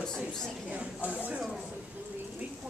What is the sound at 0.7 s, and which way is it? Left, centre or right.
Speech, right.